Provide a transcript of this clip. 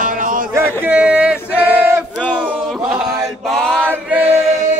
E che se fuma il barre.